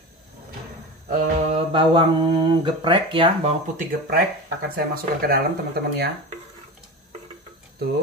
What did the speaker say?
Bawang geprek ya, bawang putih geprek akan saya masukkan ke dalam teman-teman ya. Tuh.